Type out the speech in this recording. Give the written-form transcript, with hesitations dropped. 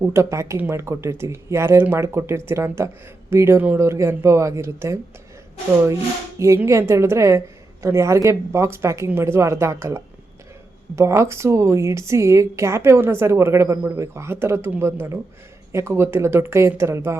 ಊಟ ಪ್ಯಾಕಿಂಗ್ ಮಾಡಿಕೊಟ್ಟಿರ್ತೀವಿ. ಯಾರ್ಯಾರು ಮಾಡಿಕೊಟ್ಟಿರ್ತೀರ ಅಂತ ವೀಡಿಯೋ ನೋಡೋರಿಗೆ ಅನುಭವ ಆಗಿರುತ್ತೆ. ಸೊ ಹೆಂಗೆ ಅಂತ ಹೇಳಿದ್ರೆ, ನಾನು ಯಾರಿಗೆ ಬಾಕ್ಸ್ ಪ್ಯಾಕಿಂಗ್ ಮಾಡಿದ್ರು ಅರ್ಧ ಹಾಕಲ್ಲ. ಬಾಕ್ಸು ಇಡಿಸಿ ಕ್ಯಾಪೇ ಒಂದೊಂದು ಸಾರಿ ಹೊರಗಡೆ ಬಂದುಬಿಡ್ಬೇಕು, ಆ ಥರ ತುಂಬೋದು ನಾನು. ಯಾಕೋ ಗೊತ್ತಿಲ್ಲ, ದೊಡ್ಡ ಕೈ ಅಂತಾರಲ್ವ.